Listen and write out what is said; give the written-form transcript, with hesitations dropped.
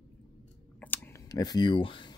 If you